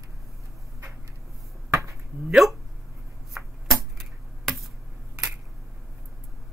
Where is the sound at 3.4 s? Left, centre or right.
Right.